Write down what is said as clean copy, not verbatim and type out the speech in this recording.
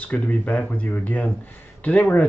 It's good to be back with you again. Today we're going to